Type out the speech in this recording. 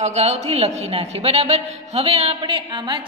અગાઉથી લખી નાખી, બરાબર? હવે આપણે આમાં.